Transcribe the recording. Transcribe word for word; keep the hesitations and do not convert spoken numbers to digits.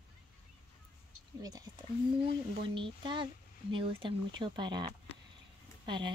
Mira, está muy bonita. Me gusta mucho para, para.